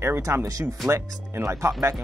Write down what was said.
Every time the shoe flexed and like popped back and